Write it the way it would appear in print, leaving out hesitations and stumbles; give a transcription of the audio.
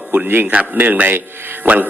คุณยิ่งครับ เนื่องในวัน